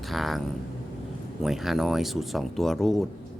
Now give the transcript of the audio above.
ทาง หวยฮานอยสูตร 2 ตัวรูด